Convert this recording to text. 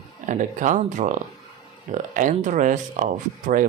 and control the interest of